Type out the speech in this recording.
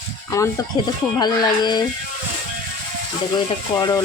আমার তো খেতে খুব ভালো লাগে। দেখো এটা করলা।